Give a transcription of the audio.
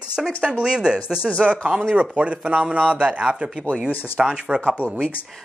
To some extent believe this. This is a commonly reported phenomenon that after people use Cistanche for a couple of weeks,